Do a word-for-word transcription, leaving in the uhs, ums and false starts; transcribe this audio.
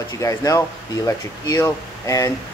Let you guys know, the electric eel and